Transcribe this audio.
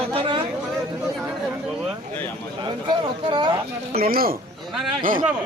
ఉన్నాం.